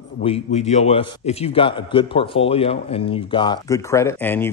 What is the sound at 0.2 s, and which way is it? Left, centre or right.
A man's voice, centre.